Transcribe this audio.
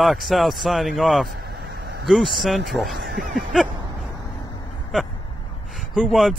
Doc South signing off. Goose Central. Who wants